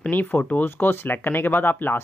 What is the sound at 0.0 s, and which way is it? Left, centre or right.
Speech, left.